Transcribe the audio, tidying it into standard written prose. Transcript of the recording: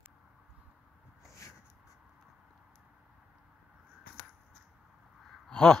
Aha.